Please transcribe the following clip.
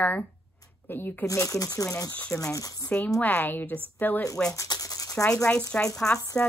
That you could make into an instrument. Same way, you just fill it with dried rice, dried pasta,